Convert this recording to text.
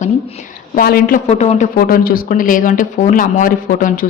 వాళ్ళ ఇంట్లో ఫోటో ఉంటే ఫోటోని చూసుకోండి, లేదు అంటే ఫోన్లో అమ్మవారి ఫోటోని.